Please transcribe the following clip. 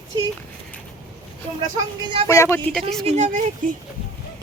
তোমরা সঙ্গে যাবে? প্রজাপতিটা কি সুন্দর। যাবে কি?